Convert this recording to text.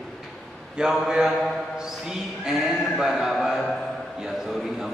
क्या हो गया? Cn बराबर, या सॉरी हम।